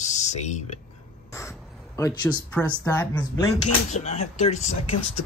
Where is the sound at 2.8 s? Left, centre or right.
Centre.